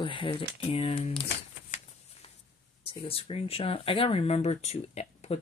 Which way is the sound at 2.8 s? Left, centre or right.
Left.